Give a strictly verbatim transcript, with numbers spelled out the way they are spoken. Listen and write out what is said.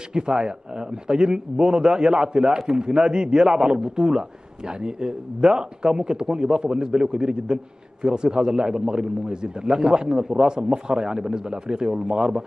كفاية، محتاجين بونو ده يلعب في في نادي بيلعب على البطولة، يعني ده كان ممكن تكون اضافه بالنسبة له كبيرة جدا في رصيد هذا اللاعب المغربي المميز جدا. لكن نعم. واحد من الحراس المفخره يعني بالنسبة لافريقيا والمغاربة.